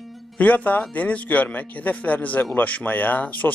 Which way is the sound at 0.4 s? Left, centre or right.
Left.